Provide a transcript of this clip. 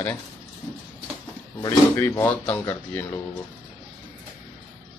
बड़ी बकरी बहुत तंग करती है इन लोगों को।